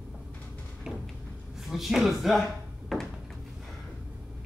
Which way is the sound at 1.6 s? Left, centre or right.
Centre.